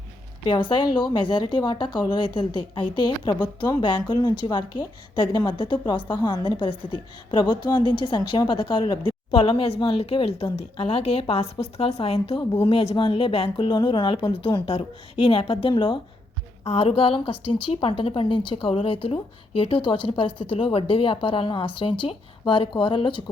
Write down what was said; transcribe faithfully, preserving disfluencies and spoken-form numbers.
వ్యవసాయంలో మెజారిటీ వాటా కౌలు రైతులదే. అయితే ప్రభుత్వం, బ్యాంకుల నుంచి వారికి తగిన మద్దతు, ప్రోత్సాహం అందని పరిస్థితి. ప్రభుత్వం అందించే సంక్షేమ పథకాల లబ్ధి పొలం యజమానులకే వెళ్తోంది. అలాగే పాసు పుస్తకాల సాయంతో భూమి యజమానులే బ్యాంకుల్లోనూ రుణాలు పొందుతూ ఉంటారు. ఈ నేపథ్యంలో ఆరుగాలం కష్టించి పంటను పండించే కౌలు రైతులు ఎటూ తోచని పరిస్థితుల్లో వడ్డీ వ్యాపారులను ఆశ్రయించి వారి కోరల్లో చిక్కు.